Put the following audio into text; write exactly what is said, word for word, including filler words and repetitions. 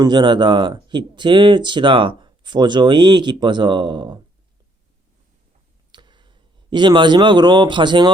운전하다, hit 치다, for joy 기뻐서. 이제 마지막으로 파생어.